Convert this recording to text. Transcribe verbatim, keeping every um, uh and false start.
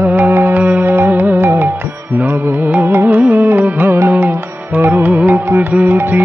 নব ঘন অরূপ দ্যুতি।